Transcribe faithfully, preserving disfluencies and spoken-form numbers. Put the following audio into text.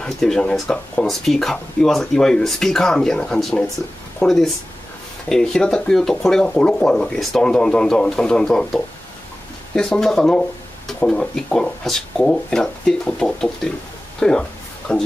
入ってるじゃないですか。このスピーカー、いわゆるスピーカーみたいな感じのやつ。これです。えー、平たく言うと、これがこうろっこあるわけです。ドンドンドンドンドンドンドンと。で、その中のこのいっこの端っこを狙って音を取っているというような感じ。